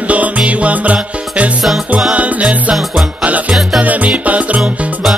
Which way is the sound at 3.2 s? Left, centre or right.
Right.